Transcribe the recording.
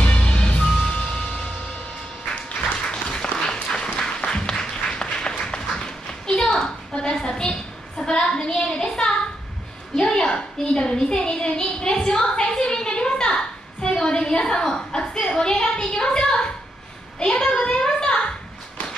以上、私たちサクラルミエールでした。いよいよユニドル2022フレッシュも最終日になりました。最後まで皆さんも熱く盛り上がっていきましょう。ありがとうございました。